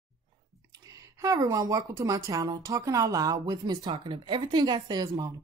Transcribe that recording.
Hi everyone, welcome to my channel, Talking Out Loud with Miss Talkative. Everything I say is my own.